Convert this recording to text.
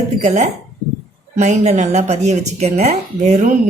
கருத்துக்களை மைண்டில் நல்லா பதிய வச்சுக்கோங்க. வெறும்.